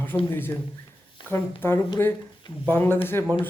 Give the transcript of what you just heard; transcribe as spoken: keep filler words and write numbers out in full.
ভাষণ দিয়েছেন, কারণ তার উপরে বাংলাদেশের মানুষ।